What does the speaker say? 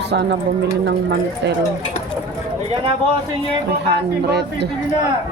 Sana bumili ng mantel. 300.